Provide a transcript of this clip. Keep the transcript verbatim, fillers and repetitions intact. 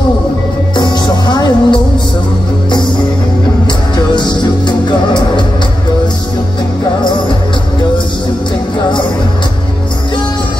So high and lonesome, just to think of, just to think of, just to think of.